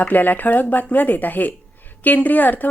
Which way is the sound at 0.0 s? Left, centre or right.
Left.